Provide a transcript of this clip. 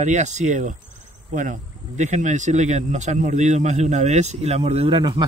Ciego. Bueno, déjenme decirle que nos han mordido más de una vez y la mordedura no es más.